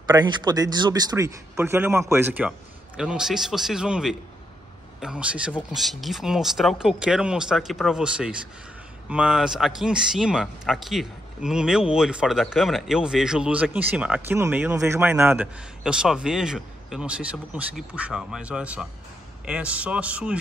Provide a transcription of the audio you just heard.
Pra gente poder desobstruir. Porque olha uma coisa aqui, ó. Eu não sei se vocês vão ver. Eu não sei se eu vou conseguir mostrar o que eu quero mostrar aqui pra vocês. Mas aqui em cima, aqui no meu olho fora da câmera, eu vejo luz aqui em cima. Aqui no meio eu não vejo mais nada. Eu só vejo, eu não sei se eu vou conseguir puxar, mas olha só. É só sujeira.